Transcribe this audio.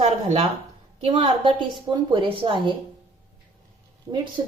घाला किंवा अर्धा टीस्पून पुरेसं आहे. मीठ.